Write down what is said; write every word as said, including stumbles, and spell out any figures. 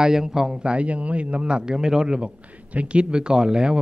ยังผ่องใสยังไม่น้ำหนักยังไม่ลดเลยบอกฉันคิดไปก่อนแล้ว